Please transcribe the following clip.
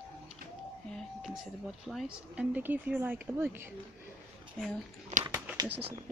Yeah, you can see the butterflies, and they give you like a book. Yeah, this is a